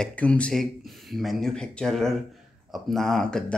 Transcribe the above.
Vacuum से manufacturer अपना गद्दा।